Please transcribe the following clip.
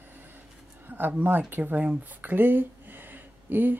Обмакиваем в клей и